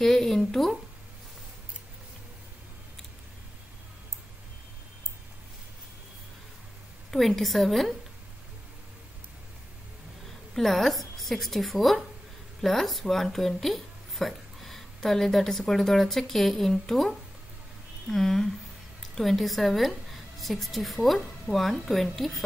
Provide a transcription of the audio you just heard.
K into 27 plus 64 plus 125। তাহলে that is equal to দাঁড়াচ্ছে k into 27 64 125।